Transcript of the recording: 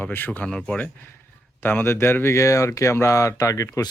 হবে শুকানোর পরে। তা আমাদের 1.5 বিঘে আর কি আমরা টার্গেট করছি।